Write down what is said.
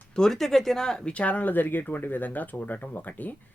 త్వరితగతిన విచారణలు జరిగేటువంటి విధంగా చూడటం ఒకటి.